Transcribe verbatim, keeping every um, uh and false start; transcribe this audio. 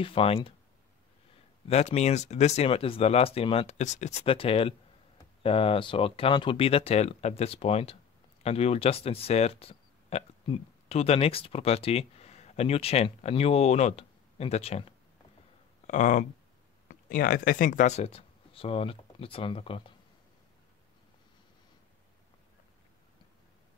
Find. That means this element is the last element, it's, it's the tail. Uh, so current will be the tail at this point, and we will just insert uh, to the next property a new chain, a new node in the chain. Um, yeah, I, th I think that's it. So let, let's run the code.